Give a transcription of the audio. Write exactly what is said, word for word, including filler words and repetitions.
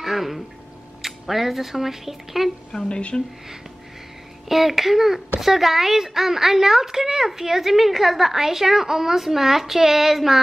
Um, what is this on my face again? Foundation. Yeah, kind of. So guys, um, I know it's kind of confusing because the eyeshadow almost matches my.